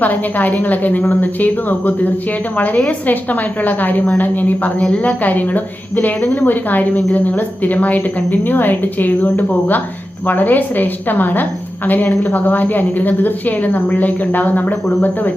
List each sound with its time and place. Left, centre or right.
0.0 s a woman's voice: left